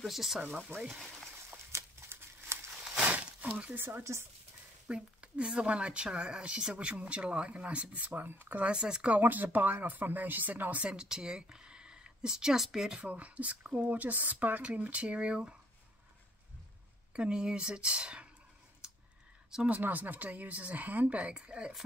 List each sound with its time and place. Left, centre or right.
0.0 s speech: centre
1.7 s crumpling: right
2.5 s a sound: right
3.0 s a sound: right
3.7 s speech: right
4.0 s speech: right
4.8 s speech: right
8.7 s speech: centre
9.2 s speech: right
10.9 s speech: centre
13.0 s speech: right
17.1 s speech: centre
19.7 s speech: right; by 21.7 s centre